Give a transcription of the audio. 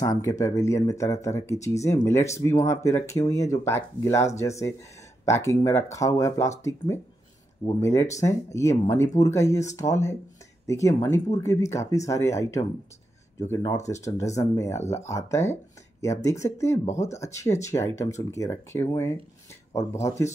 असम के पेवेलियन में तरह तरह की चीज़ें, मिलेट्स भी वहाँ पे रखी हुई हैं, जो पैक गिलास जैसे पैकिंग में रखा हुआ है प्लास्टिक में, वो मिलेट्स हैं। ये मणिपुर का ये स्टॉल है। देखिए मणिपुर के भी काफ़ी सारे आइटम्स जो कि north eastern region में आता है, ये आप देख सकते हैं। बहुत अच्छे अच्छे आइटम्स उनके रखे हुए हैं और बहुत ही।